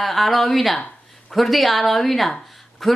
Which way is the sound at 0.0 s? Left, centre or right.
Centre.